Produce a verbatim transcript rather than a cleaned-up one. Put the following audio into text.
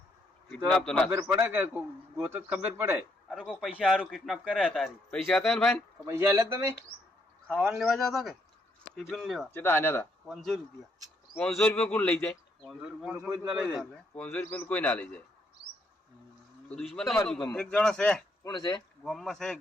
Kidnap તો ના. ખબર પડે કે કો- ગોતો તો ખબર પડે. અરે કોઈ પૈસા હારું કિડનેપ કરે તારી. પૈસા હતા ને ભાઈ? તો પૈસા આલ્યા તમે? ખાવાનું લેવા જતા કે ટિફિન લેવા? કેટલા આન્યા હતા? પાંચસો રૂપિયા. પાંચસો રૂપિયા કોણ લઈ જાય? પાંચસો રૂપિયા કોઈ જ ના લઈ જાય. પાંચસો રૂપિયા કોઈ ના લઈ જાય. તો દુશ્મન તમારું ગામમાં એક જણો છે. કોણ છે? ગામમાં છે.